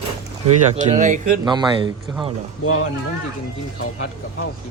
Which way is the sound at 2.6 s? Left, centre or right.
Left.